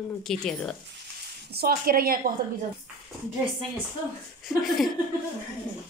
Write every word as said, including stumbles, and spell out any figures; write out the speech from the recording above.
केटीहरू। सकेर यहाँ कस्तो बिजोग ड्रेस चाहिँ यस्तो।